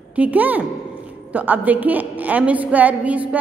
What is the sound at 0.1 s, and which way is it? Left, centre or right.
A woman's voice, centre.